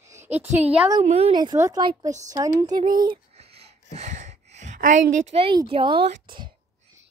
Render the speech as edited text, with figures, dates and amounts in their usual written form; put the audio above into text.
It's a yellow moon. It looks like the sun to me. And it's very dark.